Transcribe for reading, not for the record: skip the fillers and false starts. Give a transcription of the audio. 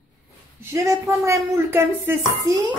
Je vais prendre un moule comme ceci.